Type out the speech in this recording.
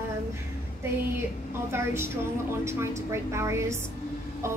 They are very strong on trying to break barriers.